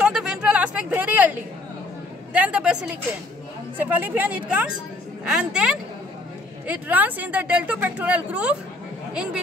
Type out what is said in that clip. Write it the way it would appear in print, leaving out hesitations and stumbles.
On the ventral aspect very early, then the basilic vein. Cephalic vein it comes and then it runs in the deltopectoral groove in